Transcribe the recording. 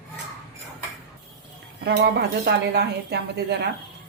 रवा भाजत आलेला आहे, त्यामध्ये जरा